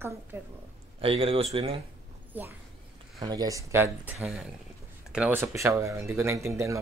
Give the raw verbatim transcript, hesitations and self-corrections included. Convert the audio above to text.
Comfortable. Are you gonna go swimming? Yeah. Oh my guys, God, kinausap ko siya, hindi ko naintindihan.